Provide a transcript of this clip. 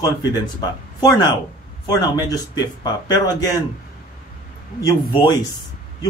Confidence pa. For now, medyo stiff pa. Pero again, yung voice.